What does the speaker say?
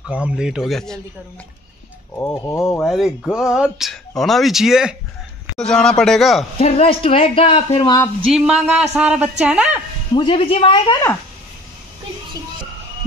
काम लेट हो गया। जल्दी करूंगी। ओहो वेरी गुड, होना भी चाहिए, तो जाना पड़ेगा। फिर रेस्ट रहेगा, फिर वहाँ जिम मांगा सारा बच्चा है ना, मुझे भी जिम आएगा ना।